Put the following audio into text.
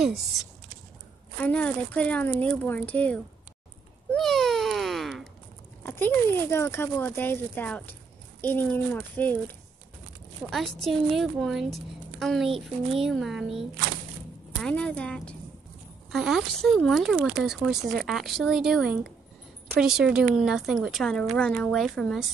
Is. I know, they put it on the newborn too. Yeah! I think we could go a couple of days without eating any more food. Well, us two newborns only eat from you, Mommy. I know that. I actually wonder what those horses are actually doing. Pretty sure doing nothing but trying to run away from us.